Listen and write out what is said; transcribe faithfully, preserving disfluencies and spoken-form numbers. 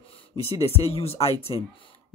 You see they say use item.